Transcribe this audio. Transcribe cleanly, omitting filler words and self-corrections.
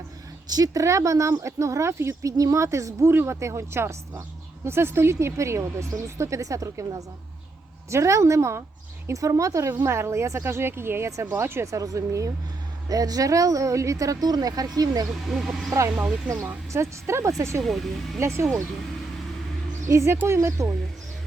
Чи треба нам етнографію піднімати, збурювати гончарства? Ну, це столітній період, ось, ну, 150 років назад. Джерел нема. Інформатори вмерли, я це кажу, як є, я це бачу, я це розумію. Джерел літературних, архівних, ну, вкрай мало, їх нема. Це чи треба це сьогодні, для сьогодні? І з якою метою?